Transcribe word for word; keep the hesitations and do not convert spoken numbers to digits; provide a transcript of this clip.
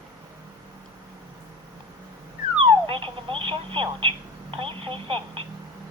Recognition failed. Please resend.